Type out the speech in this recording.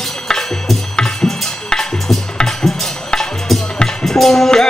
पूरा।